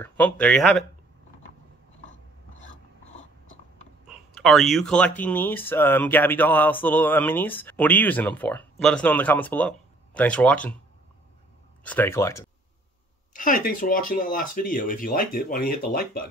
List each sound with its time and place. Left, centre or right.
0.0 s speech: centre
4.1 s speech: centre
11.8 s speech: centre
13.3 s speech: left